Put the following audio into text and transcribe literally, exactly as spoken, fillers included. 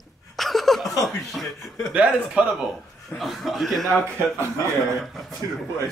Oh shit. That is cuttable. You can now cut from here to the bush.